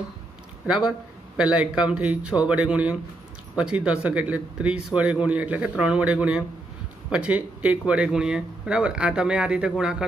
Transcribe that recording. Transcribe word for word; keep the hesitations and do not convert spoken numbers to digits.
બરાબર? પહેલાં એકાવનથી છ વડે ગુણીએ, પછી દશક એટલે ત્રીસ વડે ગુણીએ, એટલે કે ત્રણ વડે ગુણીએ, પછી એક વડે ગુણીએ, બરાબર? આ તમે આ રીતે ગુણાકાર.